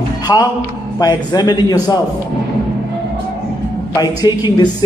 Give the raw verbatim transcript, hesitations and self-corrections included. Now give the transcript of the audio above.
How? By examining yourself. By taking this.